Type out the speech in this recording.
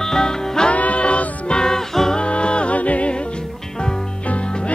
I lost my honey.